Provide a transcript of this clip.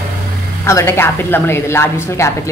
അവരുടെ ക്യാപിറ്റൽ നമ്മൾ എഴുതില്ല, additional capital.